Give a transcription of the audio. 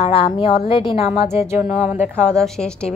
আর আমি অলরেডি নামাজের জন্য আমাদের খাওয়া দাওয়া শেষ, টেবিল।